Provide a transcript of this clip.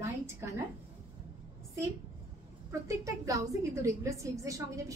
Bright colour, same প্রত্যেকটা ব্লাউজে কিন্তু regular স্লিভসের সঙ্গে যাবে।